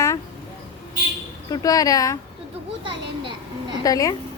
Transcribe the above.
ടുട്ടു ആരാ? കൂത്താളിയാ?